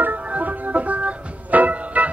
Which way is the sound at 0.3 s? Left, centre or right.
Right.